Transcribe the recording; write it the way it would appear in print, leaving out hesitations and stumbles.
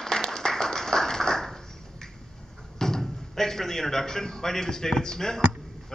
Thanks for the introduction. My name is David Smith.